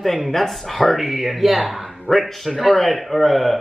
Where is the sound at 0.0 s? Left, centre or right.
Centre.